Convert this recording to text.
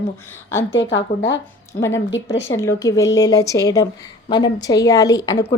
అంతేకాకుండా మనం డిప్రెషన్లోకి వెళ్ళేలా చేయడం, మనం చేయాలి అనుకున్న.